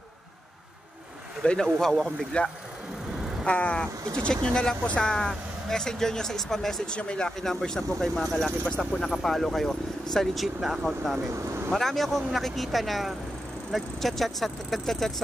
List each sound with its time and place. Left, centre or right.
1.4 s speech: centre
3.4 s speech: left
4.2 s speech: centre
6.9 s speech: centre
8.6 s speech: centre
9.0 s speech: centre
10.3 s speech: centre
11.3 s vehicle: right
11.7 s speech: centre